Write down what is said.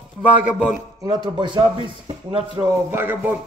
Vagabond, un altro Boys Abyss, un altro Vagabond.